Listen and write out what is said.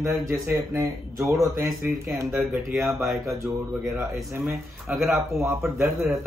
अंदर जैसे अपने जोड़ होते हैं शरीर के अंदर, गठिया बाय का जोड़ वगैरह, ऐसे में अगर आपको वहां पर दर्द रहता